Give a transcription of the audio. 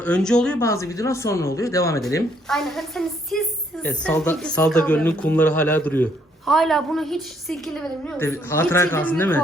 Önce oluyor, bazı videolar sonra oluyor. Devam edelim. Aynen. Hani siz Evet, Salda Gölü'nün kumları hala duruyor. Hala bunu hiç silkelemedim, biliyor musun? Evet, hatıra kalsın değil mi?